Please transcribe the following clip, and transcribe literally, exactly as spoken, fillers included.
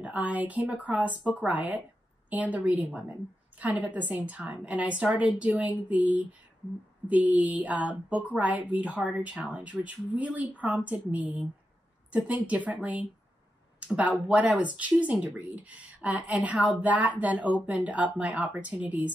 I came across Book Riot and The Reading Women kind of at the same time. And I started doing the, the uh, Book Riot Read Harder Challenge, which really prompted me to think differently about what I was choosing to read, uh, and how that then opened up my opportunities.